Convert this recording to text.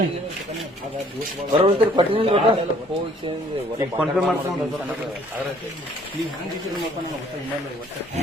ಬರೋಬ್ರಿ ಕೊಟ್ಟಿನಿ ರೊಕ್ಕ. ಈಗ ಫೋನ್ ಪೇ ಮಾಡ್ಕೊಂಡು.